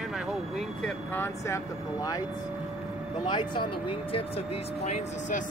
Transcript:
My whole wingtip concept of the lights. The lights on the wingtips of these planes, the Cessna.